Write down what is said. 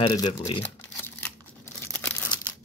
Competitively.